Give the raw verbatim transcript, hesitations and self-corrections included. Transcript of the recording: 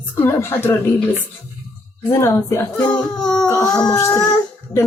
ጾምና ንሓድረሉ እዩ ዝበዝሕ። ዝናብ እዚኣተኒ ከዓ ሓሙሽተ።